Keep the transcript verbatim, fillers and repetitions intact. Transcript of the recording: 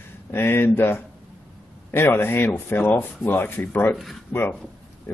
And uh, anyway, the handle fell off. Well, actually broke. Well,